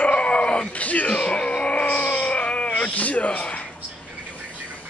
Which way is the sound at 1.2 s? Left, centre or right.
Left.